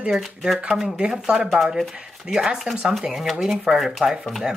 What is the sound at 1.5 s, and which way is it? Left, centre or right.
Speech, centre.